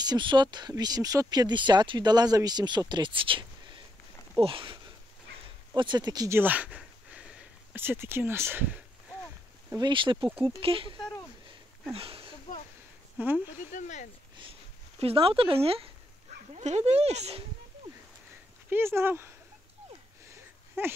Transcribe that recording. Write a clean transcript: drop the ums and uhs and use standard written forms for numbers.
800, 850 віддала за 830. О, оце такі діла. Оце такі у нас вийшли покупки. Що тут робиш? Собака, ходи до мене. Пізнав тебе, ні? Ти дивись. Пізнав.